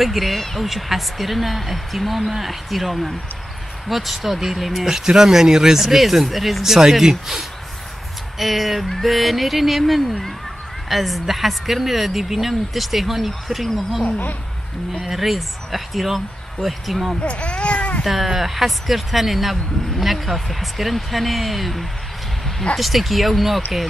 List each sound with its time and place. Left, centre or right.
0.0 s speech: centre
0.6 s speech: centre
6.6 s speech: centre
14.0 s a woman's voice: left
15.0 s speech: centre
17.2 s baby cry: left
18.0 s speech: centre